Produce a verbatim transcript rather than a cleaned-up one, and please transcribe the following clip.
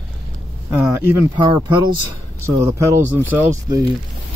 Uh, even power pedals. So the pedals themselves, the